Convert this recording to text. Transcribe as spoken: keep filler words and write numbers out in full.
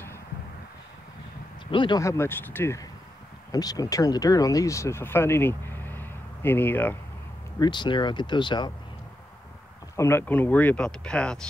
Really don't have much to do. I'm just gonna turn the dirt on these. If I find any, any uh, roots in there, I'll get those out. I'm not gonna worry about the paths.